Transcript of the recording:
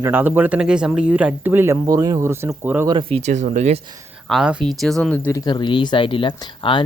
അതുപോലെ തന്നെ ഗൈസ്, നമ്മുടെ ഈ ഒരു അടിപൊളി ലംബോർഗിനി ഹുറൂസിന് കുറേ കുറേ ഫീച്ചേഴ്സ് ഉണ്ട് ഗൈസ്. ആ ഫീച്ചേഴ്സൊന്നും ഇതുവരെയ്ക്കും റിലീസ് ആയിട്ടില്ല. ആ.